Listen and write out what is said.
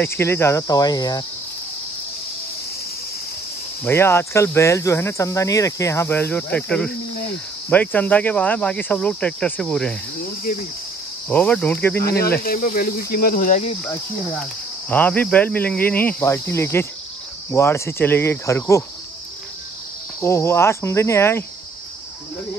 इसके लिए ज़्यादा तवाई है यार। भैया आजकल बैल जो है ना चंदा नहीं रखे यहाँ, बैल जो ट्रैक्टर भाई चंदा के बाद बाकी सब लोग ट्रैक्टर से बोल रहे हैं। ढूंढ के भी हो बस ढूंढ के भी नहीं मिल रहे। टाइम पर बैल की कीमत हो जाएगी 80,000। हाँ अभी बैल मिलेंगे ही नहीं। बाल्टी लेके ग्वाड़ से चले गए घर को। ओहो आज सुनते नहीं आए।